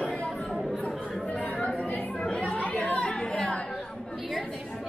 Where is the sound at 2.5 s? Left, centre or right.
Centre.